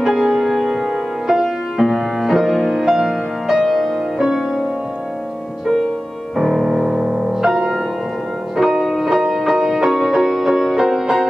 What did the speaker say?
(no speech)